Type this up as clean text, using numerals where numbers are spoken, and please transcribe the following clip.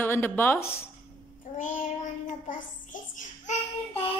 On the bus? The wheel on the bus goes round.